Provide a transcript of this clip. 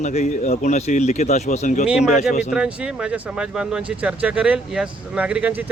काही कोणाशी लिखित आश्वासन किंवा तोंडी मी माझ्या आश्वासन? मित्रांशी, माझ्या समाज बांधवांशी चर्चा करेल, या नागरिकांशी.